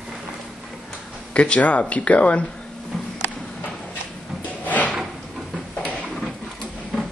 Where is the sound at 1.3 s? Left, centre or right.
Left.